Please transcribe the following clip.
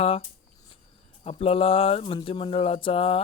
आपल्याला मंत्रिमंडळाचा.